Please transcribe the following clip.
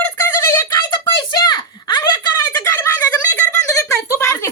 करायचं, हे काय पैसे आणि हे करायचं घर बांधायचं. मी घर बांधू देत नाही, तू बाहेर निघ.